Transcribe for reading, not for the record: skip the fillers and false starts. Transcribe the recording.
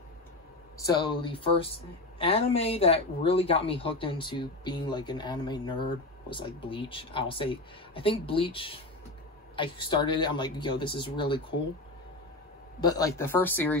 So the first anime that really got me hooked into being like an anime nerd was like Bleach. I'll say, I think Bleach, I started it, I'm like, yo, this is really cool. But like the first series